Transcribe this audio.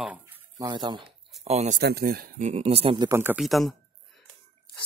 O, mamy tam, o, następny pan kapitan.